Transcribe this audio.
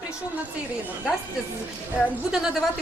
Прийшов на цей ринок, дасть, буде надавати.